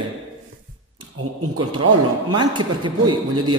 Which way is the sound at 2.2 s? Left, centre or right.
Centre.